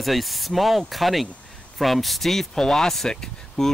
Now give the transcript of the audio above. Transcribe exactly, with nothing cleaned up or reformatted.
A small cutting from Steve Polasek, who